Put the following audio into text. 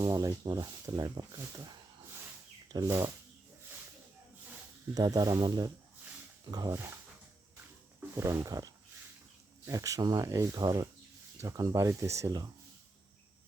আলাইকুম রহমতুল্লাহ বরকাত। এটা হলো দাদার আমলের ঘর, পুরান ঘর। এক সময় এই ঘর যখন বাড়িতে ছিল।